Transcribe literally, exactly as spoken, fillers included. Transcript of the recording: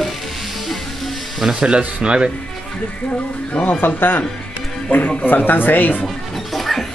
Van a ser las nueve. No, faltan. Faltan seis.